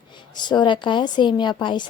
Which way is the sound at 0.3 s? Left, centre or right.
Centre.